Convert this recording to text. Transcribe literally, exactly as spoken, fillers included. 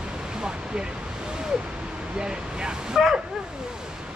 Come on, get it. Get it, yeah.